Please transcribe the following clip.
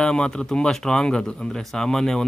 ಮಾತ್ರ ತುಂಬ ಸ್ಟ್ರಾಂಗ್ ಅದು, ಅಂದರೆ ಸಾಮಾನ್ಯ.